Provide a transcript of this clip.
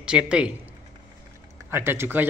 CT. Ada juga